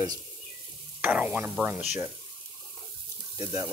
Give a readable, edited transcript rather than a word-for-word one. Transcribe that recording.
I don't want to burn the shit. Did that.